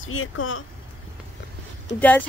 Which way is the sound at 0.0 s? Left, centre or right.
Left.